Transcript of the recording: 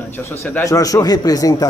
A sociedade. O senhor achou representativo?